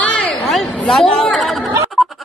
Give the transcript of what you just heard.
Ay, wala na. 4.